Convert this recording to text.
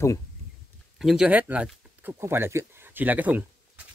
Thùng. Nhưng chưa hết là không phải là chuyện chỉ là cái thùng.